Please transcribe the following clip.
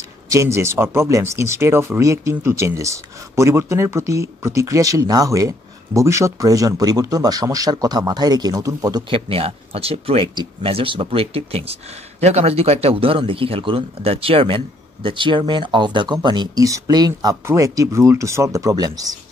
Changes or problems instead of reacting to changes. পরিবর্তনের প্রতি প্রতিক্রিয়াশীল না হয়ে ভবিষ্যৎ প্রয়োজন, পরিবর্তন বা সমস্যার কথা মাথায় রেখে নতুন পদক্ষেপ নেওয়া হচ্ছে প্রোঅ্যাক্টিভ মেজার্স বা প্রোঅ্যাক্টিভ থিংস। যাই হোক, আমরা যদি কয়েকটা উদাহরণ দেখি, খেয়াল করুন। The chairman of the company is playing a proactive role to solve the problems.